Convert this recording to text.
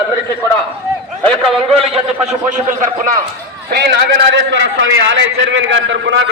అందరికీ కూడా ఆ యొక్క ఒంగోలు జాతి పశు పోషకుల తరపున శ్రీ నాగనాథేశ్వర స్వామి ఆలయ చైర్మన్ గారి తరపున.